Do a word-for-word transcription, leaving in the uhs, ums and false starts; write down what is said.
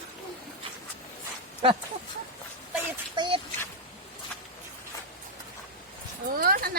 ติดติด เออ